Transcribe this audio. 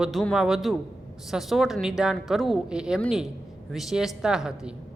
વધુમાં વધુ સચોટ નિદાન કરવું એ એમની વિશેષતા હતી.